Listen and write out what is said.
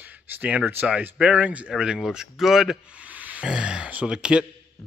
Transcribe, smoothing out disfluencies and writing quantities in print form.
Standard size bearings, everything looks good. So the kit